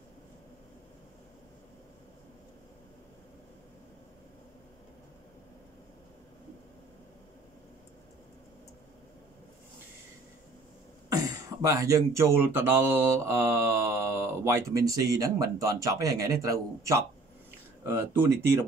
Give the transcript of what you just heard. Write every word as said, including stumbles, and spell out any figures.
បាទ យើងចូលទៅដល់អឺ vitamin C ហ្នឹងមិនទាន់ចប់ទេ ថ្ងៃនេះត្រូវចប់តួនាទី។